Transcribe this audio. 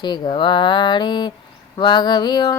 Gawale वागवी.